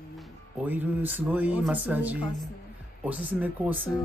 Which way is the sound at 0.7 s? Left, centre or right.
Centre.